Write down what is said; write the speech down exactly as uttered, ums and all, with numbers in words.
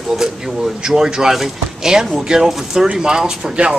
That you will enjoy driving and will get over thirty miles per gallon.